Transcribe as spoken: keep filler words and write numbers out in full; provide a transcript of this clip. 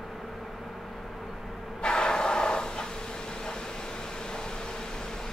(no speech)